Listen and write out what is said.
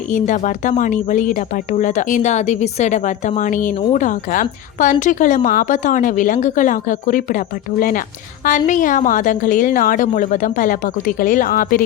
இந்த வர்த்தமானி வெளியிடப்பட்டுள்ளது. இந்த அதிவிசேட வர்த்தமானியின் ஊடாக பன்றிகளும் ஆபத்தான விலங்குகளாக குறிப்பிடப்பட்டுள்ளன. அண்மைய மாதங்களில் நாடு முழுவதும் பல பகுதிகளில்.